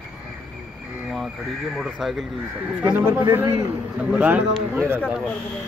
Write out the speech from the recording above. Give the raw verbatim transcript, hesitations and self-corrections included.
वो वहाँ खड़ी थी मोटरसाइकिल की। उसके नंबर प्लेट भी नंबर।